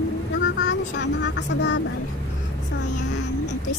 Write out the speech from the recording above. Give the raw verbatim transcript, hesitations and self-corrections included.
Nakakaano siya, nakakasagabal. So, ayan. Ito.